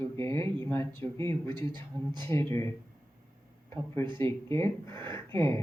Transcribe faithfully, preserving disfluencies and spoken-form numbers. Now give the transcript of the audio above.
쪽에 이마 쪽에 우주 전체를 덮을 수 있게 크게.